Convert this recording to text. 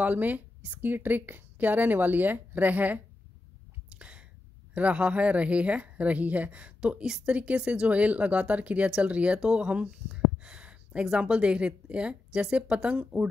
काल में इसकी ट्रिक क्या रहने वाली है? रह, रहा है, रहे है, रही है। तो इस तरीके से जो है लगातार क्रिया चल रही है। तो हम एग्जाम्पल देख रहे हैं, जैसे पतंग उड़।